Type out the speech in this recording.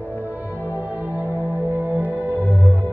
(no speech)